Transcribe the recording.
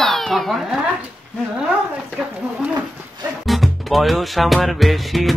বয়স আমার বেশি।